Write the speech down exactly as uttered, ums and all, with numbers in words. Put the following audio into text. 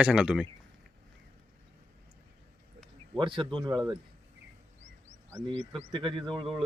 काय सांगाल तुम्ही? वर्षात दोन वेळा झाली आणि प्रत्येकाची जवळजवळ.